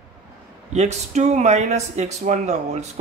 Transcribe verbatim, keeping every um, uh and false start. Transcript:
X two minus X one the whole square.